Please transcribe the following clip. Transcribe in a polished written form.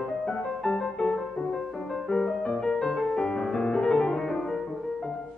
(no speech)